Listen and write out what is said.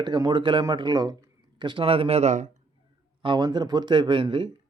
3 కిలోమీటర్లు కృష్ణానది మీద ఆ వంతెన పూర్తి అయిపోయింది.